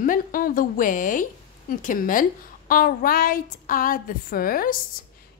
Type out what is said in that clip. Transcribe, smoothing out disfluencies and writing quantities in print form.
On the way، نكمل. Alright at the first.